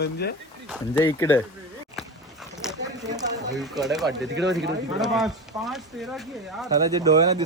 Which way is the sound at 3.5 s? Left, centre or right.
Centre.